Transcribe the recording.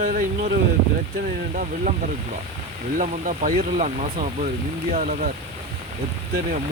இன்னொரு பிரச்சனை என்னென்னா வெள்ளம் பெருக்கலாம். வெள்ளம் வந்தால் பயிரெல்லாம் நாசமாக போயிடும். இந்தியாவில் தான் எத்தனை.